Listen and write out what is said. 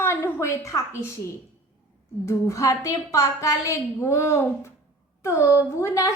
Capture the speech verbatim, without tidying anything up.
হয়ে থাকে সে, দুহাতে পাকালে গোঁফ তবু না।